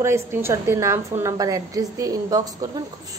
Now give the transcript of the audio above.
Screenshot দিয়ে নাম, phone number, address দিয়ে ইনবক্স করবেন। খুব।